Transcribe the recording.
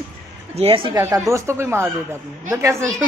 ये ऐसी करता, दोस्तों को ही मार देता अपने। तो कैसे?